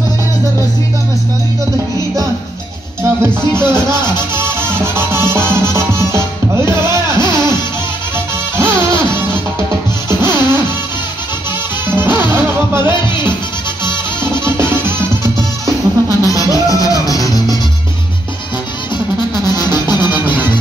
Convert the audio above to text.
Cervecita, mezcalito, tequilita, cafecito, ¿verdad? Ahorita vaya. Vamos, compa Benny.